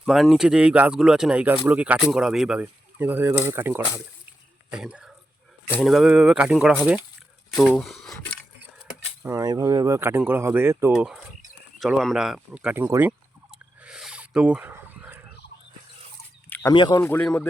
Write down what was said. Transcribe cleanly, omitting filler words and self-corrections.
বাগানের নিচে যে এই গাছগুলো আছে না, এই গাছগুলোকে কাটিং করা হবে এইভাবে এভাবে এভাবে কাটিং করা হবে। দেখেন দেখেন, এভাবে এভাবে কাটিং করা হবে। তো এভাবে এভাবে কাটিং করা হবে। তো চলো আমরা কাটিং করি। তো আমি এখন গলির মধ্যে।